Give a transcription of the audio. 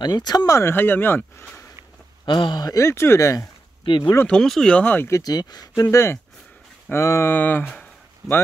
아니 1000만을 하려면 일주일에, 물론 동수여하 있겠지. 근데.